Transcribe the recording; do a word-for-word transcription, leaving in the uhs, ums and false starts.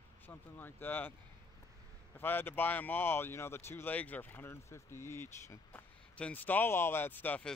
Something like that. If I had to buy them all, you know, the two legs are a hundred fifty each. And to install all that stuff is